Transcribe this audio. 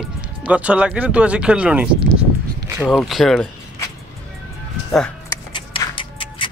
ଗଛ ଲାଗିନି, ତୁ ଆସି ଖେଳିଲୁଣି। ହଉ ଖେଳେ।